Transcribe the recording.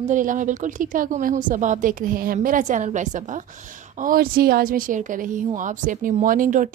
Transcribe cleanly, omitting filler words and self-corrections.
अल्हम्दुलिल्लाह मैं बिल्कुल ठीक ठाक हूँ। मैं हूँ सबा, आप देख रहे हैं मेरा चैनल बाय सबा। और जी आज मैं शेयर कर रही हूँ आपसे अपनी मॉर्निंग।